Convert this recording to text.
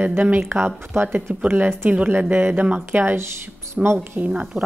De make-up, toate tipurile, stilurile de machiaj, smoky, natural.